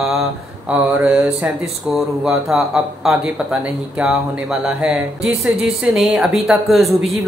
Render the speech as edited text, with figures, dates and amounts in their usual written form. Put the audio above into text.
और 37 स्कोर हुआ था। अब आगे पता नहीं क्या होने वाला है। जिस जिसने अभी तक ज़ूबी जी।